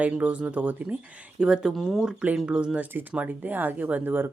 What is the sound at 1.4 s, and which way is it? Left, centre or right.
Speech, centre.